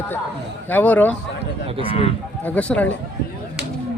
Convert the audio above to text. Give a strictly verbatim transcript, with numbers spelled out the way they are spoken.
ಯಾವೂರು? Agasarahalli.